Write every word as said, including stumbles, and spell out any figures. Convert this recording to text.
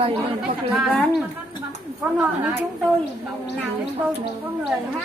Vâng, con họ như chúng tôi, nào chúng tôi cũng có người hát.